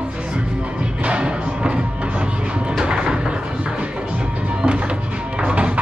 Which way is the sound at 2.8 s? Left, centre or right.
Right.